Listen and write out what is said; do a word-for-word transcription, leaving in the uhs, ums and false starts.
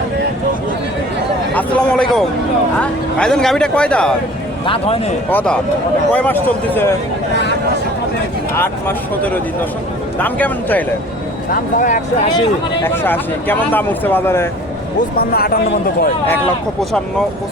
আসসালামু আলাইকুম ভাইজান, গাভিটা কয় দাঁত? দাঁত হয়নি। ক দাঁত? কয় মাস চলতেছে? আট মাস সতেরো দিন। দর্শক, দাম কেমন চাইলে? দাম তারা একশো আশি। একশো আশি। কেমন দাম উঠছে বাজারে? পঁচপান্ন আটান্ন পর্যন্ত কয়। এক লক্ষ পঁচান্ন।